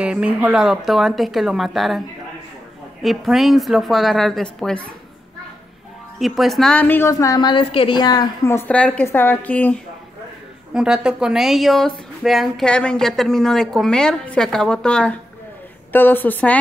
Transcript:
Mi hijo lo adoptó antes que lo mataran. Y Prince lo fue a agarrar después. Y pues nada, amigos, nada más les quería mostrar que estaba aquí un rato con ellos. Vean, Kevin ya terminó de comer. Se acabó todo su.